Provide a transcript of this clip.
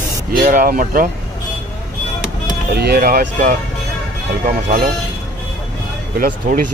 ये रहा मटरा और ये रहा इसका हल्का मसाला, प्लस थोड़ी सी।